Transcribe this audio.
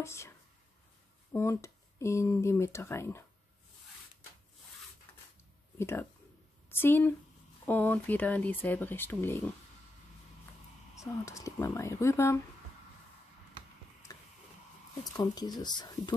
Und in die Mitte rein. Wieder ziehen und wieder in dieselbe Richtung legen. So, das legen wir mal hier rüber. Jetzt kommt dieses